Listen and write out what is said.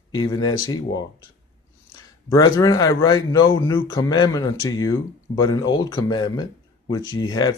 even as he walked. Brethren, I write no new commandment unto you, but an old commandment, which ye had